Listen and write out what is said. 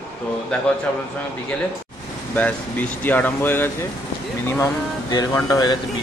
তো দেখা হচ্ছে আপনাদের সঙ্গে বিকেলে। ব্যাস বৃষ্টি আরম্ভ হয়ে গেছে, মিনিমাম 1.5 ঘন্টা হয়ে গেছে।